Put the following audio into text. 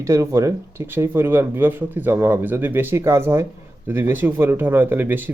উপরে ঠিক সেই পরিমাণ বিভব শক্তি জমা হবে। যদি বেশি কাজ হয়, যদি বেশি উপরে উঠানো হয়, তাহলে বেশি।